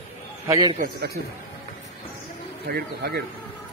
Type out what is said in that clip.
ಹಾಗೆ ಹಿಡ್ಕೊ ರಕ್ಷಿತ್, ಹಾಗೆ ಹಿಡ್ಕೊ, ಹಾಗೆ ಹಿಡ್ಕೊ.